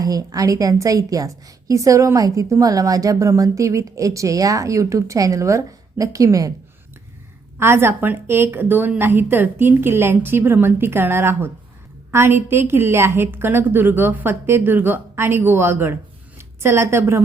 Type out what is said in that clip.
आहे आणि त्यांचा इतिहास, ही सर्व माहिती तुम्हाला माझ्या भ्रमंती विथ एचे या यूट्यूब चॅनलवर नक्की मिळेल. आज आपण एक, दोन नाही तर तीन किल्ल्यांची भ्रमंती करणार आहोत आणि ते किल्ले आहेत कनकदुर्ग, फत्तेदुर्ग आणि गोवागड. चला तर.